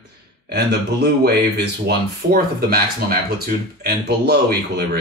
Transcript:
And the blue wave is 1/4 of the maximum amplitude and below equilibrium.